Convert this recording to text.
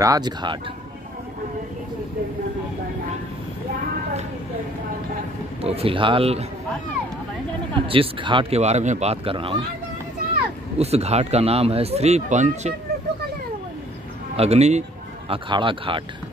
राजघाट। तो फिलहाल जिस घाट के बारे में बात कर रहा हूँ उस घाट का नाम है श्री पंच अग्नि अखाड़ा घाट।